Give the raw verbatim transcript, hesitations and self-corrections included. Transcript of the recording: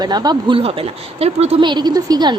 না বা ভুল হবে না। তাহলে প্রথমে এটা কিন্তু ফিগার।